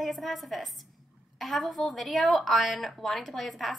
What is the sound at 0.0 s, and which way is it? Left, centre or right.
A woman's voice, centre.